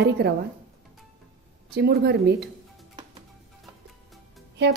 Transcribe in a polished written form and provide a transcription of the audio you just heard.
बारीक रवा, चिमूटभर मीठ. हे.